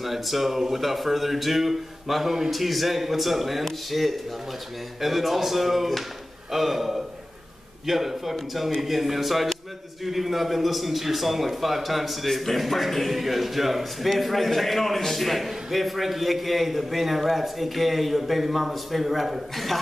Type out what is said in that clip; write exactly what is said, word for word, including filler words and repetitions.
Tonight. So without further ado, my homie T Zank, what's up, man? Shit, not much, man. And then also, uh, you gotta fucking tell me again, man. So I just met this dude, even though I've been listening to your song like five times today. Ben Frankie. You guys job. Ben Frankie. Ain't on this shit. Ben Frankie, A K A the Ben That Raps, A K A your baby mama's favorite rapper.